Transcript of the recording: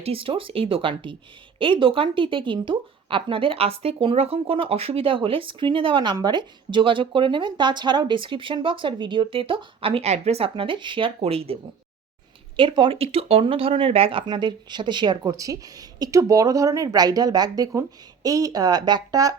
IT stores এই দোকানটি। এই দোকানটিতে কিন্তু আপনাদের আসতে কোনো রকম কোনো অসুবিধা হলে স্ক্রিনে দেওয়া নাম্বারে যোগাযোগ করে নেবেন। তাছাড়াও ডেসক্রিপশন বক্স আর ভিডিওতে তো আমি অ্যাড্রেস আপনাদের শেয়ার করেই দেবো। এরপর একটু অন্য ধরনের ব্যাগ আপনাদের সাথে শেয়ার করছি, একটু বড় ধরনের ব্রাইডাল ব্যাগ। দেখুন এই ব্যাগটা।